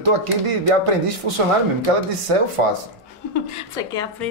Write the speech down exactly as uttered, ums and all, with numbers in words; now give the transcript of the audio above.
Eu tô aqui de, de aprendiz funcionário mesmo. O que ela disser, eu faço. Você quer aprender?